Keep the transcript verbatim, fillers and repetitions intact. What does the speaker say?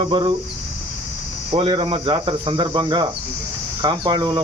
October Poleramma జాతర సందర్భంగా కాంపాళంలో.